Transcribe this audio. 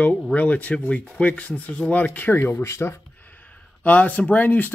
Relatively quick since there's a lot of carryover stuff. Some brand new stuff.